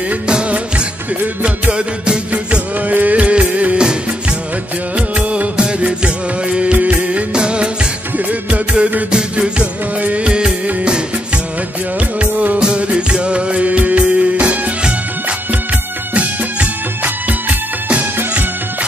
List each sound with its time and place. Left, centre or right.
0.3 s music: right
2.9 s music: right
4.9 s music of bollywood: right
7.3 s music: centre
12.2 s music: right